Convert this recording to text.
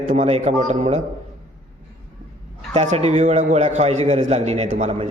तुम्हाला एका बॉटलमुळं? त्यासाठी वेगवेगळ्या गोळ्या खावायची गरज लागली नाही तुम्हाला म्हणजे.